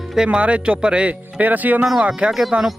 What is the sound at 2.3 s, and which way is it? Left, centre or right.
Speech, centre.